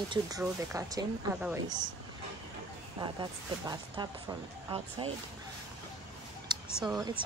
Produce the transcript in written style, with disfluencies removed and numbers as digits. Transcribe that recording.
To draw the curtain, otherwise that's the bathtub from outside. So it's